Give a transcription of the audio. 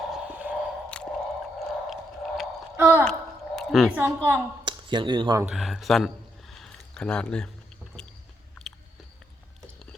เออ มีสองกล่อง เสียงอึ่งฮ้องค่ะ สั่นขนาดเลย